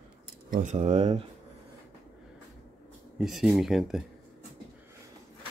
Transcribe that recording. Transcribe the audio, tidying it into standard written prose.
Vamos a ver. Y sí, mi gente.